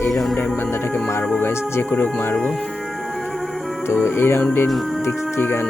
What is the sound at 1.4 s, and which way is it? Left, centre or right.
Speech, left.